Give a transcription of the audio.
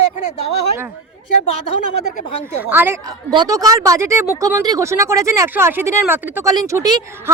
এখানে দেওয়া হয়, সে বাঁধন আমাদেরকে ভাঙতে হবে। আরে গতকাল বাজেটে মুখ্যমন্ত্রী ঘোষণা করেছেন 180 দিনের মাতৃত্বকালীন ছুটি।